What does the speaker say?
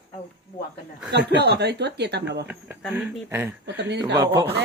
เอาบวกกันนะ เอาถั่วออกเลย ตัวเจตำแล้วบ่ ตำนิดๆ เออ โอ้ ตำนิดๆ ก็เอาออกก็ได้